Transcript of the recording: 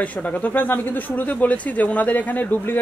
250 টাকা। তো ফ্রেন্ডস, আমি কিন্তু শুরুতে বলেছি যে ওনাদের এখানে ডুপ্লিকেট।